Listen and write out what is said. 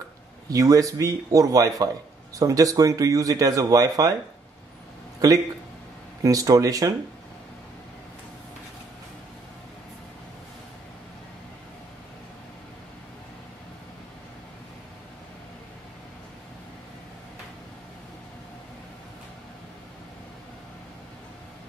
USB or Wi-Fi. So I'm just going to use it as a Wi-Fi. Click installation.